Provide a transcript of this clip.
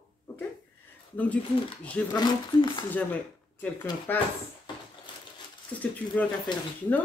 Ok? Donc du coup, j'ai vraiment pris, si jamais quelqu'un passe, qu'est-ce que tu veux un café cappuccino?